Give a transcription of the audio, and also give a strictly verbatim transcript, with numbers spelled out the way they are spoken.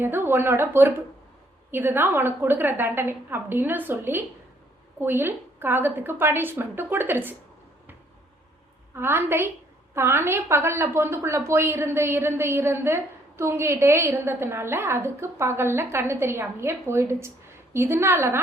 உன்னோட பொறுப்பு, இதுதான் உனக்கு கொடுக்குற தண்டனை அப்படின்னு சொல்லி குயில் காகத்துக்கு பனிஷ்மெண்ட்டு கொடுத்துருச்சு. ஆந்தை தானே பகல்ல பொந்துக்குள்ள போய் இருந்து இருந்து இருந்து தூங்கிட்டே இருந்ததுனால அதுக்கு பகல்ல கண்ணு தெரியாமையே போயிடுச்சு. இதனால தான்.